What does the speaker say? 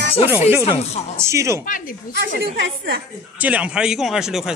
五种、六种、七种，26块4。这两盘一共26块。